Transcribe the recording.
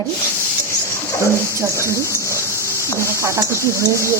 ভেন্ডির চচ্চড়ি। দেখো কাটাকুটি হয়ে গিয়ে।